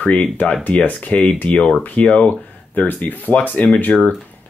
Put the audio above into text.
Create.dsk, DO or PO. There's the Flux Imager.